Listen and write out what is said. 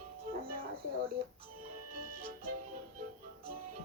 안녕하세요.